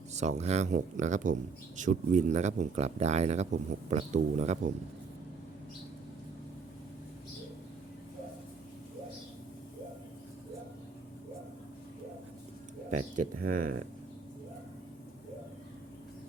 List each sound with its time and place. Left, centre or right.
0.1 s speech: right
13.5 s speech: right